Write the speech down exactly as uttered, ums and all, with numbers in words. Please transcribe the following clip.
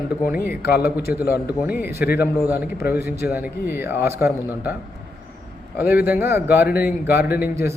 అంటుకొని, కాళ్ళకు చేతులు అంటుకొని శరీరంలో దానికి ప్రవేశించేదానికి ఆస్కారం ఉందంట. అదేవిధంగా గార్డెనింగ్ గార్డెనింగ్ చేసే.